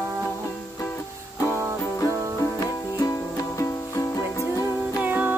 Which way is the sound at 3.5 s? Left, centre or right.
Left.